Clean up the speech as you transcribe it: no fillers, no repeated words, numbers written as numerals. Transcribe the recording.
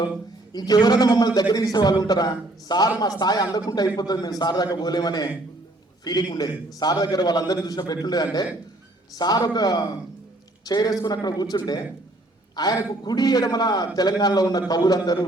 ఇంకెవరైనా మమ్మల్ని దగ్గర తీసే వాళ్ళు ఉంటారా సార్, మా స్థాయి అందకుండా అయిపోతుంది, మేము సార్ దగ్గర పోలేమనే ఫీలింగ్ ఉండేది. సార్ దగ్గర వాళ్ళందరినీ చూసినప్పుడు ఎట్లుండేది అంటే, సార్ ఒక చైర్ వేసుకుని అక్కడ కూర్చుంటే ఆయనకు కుడి ఎడమన తెలంగాణలో ఉన్న కవులందరూ.